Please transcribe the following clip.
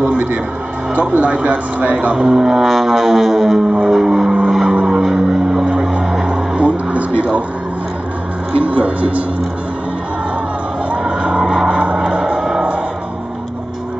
Mit dem Doppelleitwerksträger. Und es geht auch inverted.